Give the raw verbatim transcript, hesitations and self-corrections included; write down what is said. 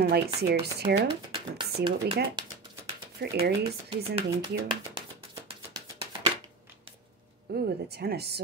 Lightseer's Tarot. Let's see what we get for Aries, please and thank you. Ooh, the Ten of Swords.